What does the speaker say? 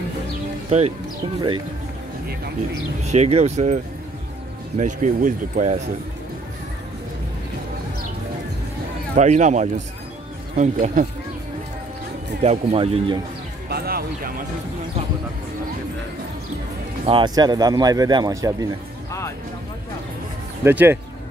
Păi, cum vrei. E cam frig. Și e greu să mergi cu ei uzi după aia să... Pe aici n-am ajuns. Încă. Uite acum ajungem. Ba da, uite, am ajuns până în capăt acolo, la pierdere. A, seară, dar nu mai vedeam așa bine. A, deci am luat acolo. De ce?